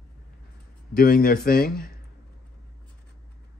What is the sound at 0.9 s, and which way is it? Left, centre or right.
Speech, left.